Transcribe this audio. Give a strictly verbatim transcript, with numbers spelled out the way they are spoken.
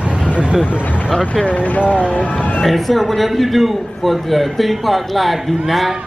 Okay, bye. And sir, whatever you do for the theme park live, do not.